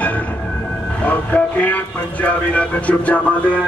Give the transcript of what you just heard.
और काके पंजाबी ना तो चुपचाप आते हैं।